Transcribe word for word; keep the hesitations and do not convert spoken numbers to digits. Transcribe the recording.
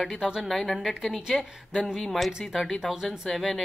Thirty thousand nine hundred के नीचे, then we might see thirty thousand seven.